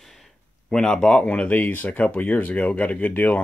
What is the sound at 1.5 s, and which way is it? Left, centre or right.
Speech, left.